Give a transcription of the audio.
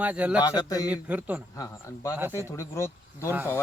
माझ्या लक्षात आहे, मी फिरतो ना. हा, आणि बागातही थोडी ग्रोथ दोन फवारणी.